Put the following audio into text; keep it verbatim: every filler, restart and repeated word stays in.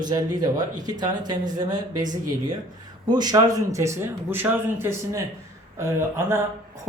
Özelliği de var. İki tane temizleme bezi geliyor. Bu şarj ünitesi. Bu şarj ünitesini e, ana.